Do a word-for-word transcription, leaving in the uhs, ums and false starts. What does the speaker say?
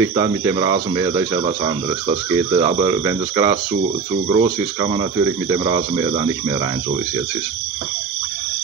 Dann mit dem Rasenmäher, das ist ja was anderes. Das geht, aber wenn das Gras zu, zu groß ist, kann man natürlich mit dem Rasenmäher da nicht mehr rein, so wie es jetzt ist.